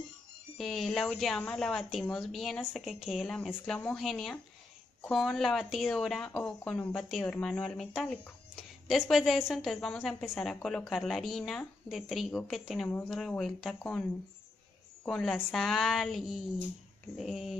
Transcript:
La auyama la batimos bien hasta que quede la mezcla homogénea con la batidora o con un batidor manual metálico. Después de esto, entonces vamos a empezar a colocar la harina de trigo que tenemos revuelta con la sal y